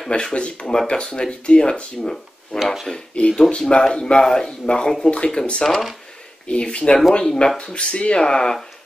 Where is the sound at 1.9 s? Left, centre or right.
Centre.